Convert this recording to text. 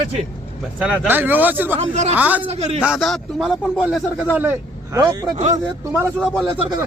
चला. नाही, व्यवस्थित. आज दादा, तुम्हाला पण बोलल्यासारखं झालंय. लोकप्रतिनिधी, तुम्हाला सुद्धा बोलल्यासारखं झालंय.